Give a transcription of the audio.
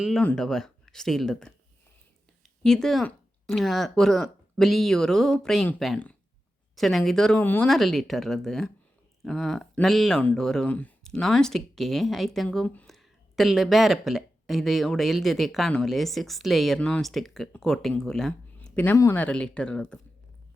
ಉಂಡವ ಸ್ಟೀಲ್ದು. ಇದು ഒരു വലിയൊരു ಫ್ರೈಯಿಂಗ್ ಪ್ಯಾನ್ ಚೆನ್ನಾಗಿ. ഇതൊരു 3.5 ಲೀಟರ್ದು നല്ല ಉಂಡು. ഒരു ನಾನ್ ಸ್ಟಿಕ್ಕೇ ಐತಂಗು ತೆಲ್ಲು ಬೇರೆಪ್ಪಲೆ. ಇದು ಉಡ ಎಲ್ದಿದೆ ಕಾಣುವಲೆ 6 layer non stick ಕೋಟಿಂಗುಲ. പിന്നെ 3.5 ಲೀಟರ್ದು.